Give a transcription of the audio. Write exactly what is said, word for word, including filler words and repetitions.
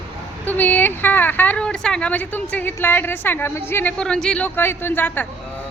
तुम्ही हा हा रोड सांगा, म्हणजे तुमचे इथला ॲड्रेस सांगा, म्हणजे जेणेकरून जी लोक इथून जातात.